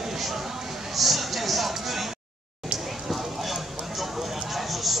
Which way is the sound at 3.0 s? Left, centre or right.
Centre.